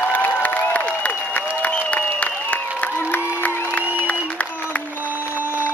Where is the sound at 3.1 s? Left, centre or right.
Left.